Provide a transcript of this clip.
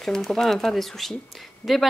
Que mon copain va me faire des sushis. Des